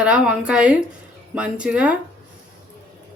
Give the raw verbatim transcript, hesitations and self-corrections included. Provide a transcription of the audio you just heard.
వంకాయ మంచిగా.